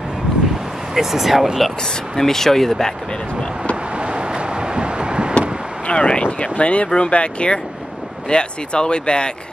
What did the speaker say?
This is how it looks. Let me show you the back of it as well. All right, you got plenty of room back here. Yeah, seats all the way back.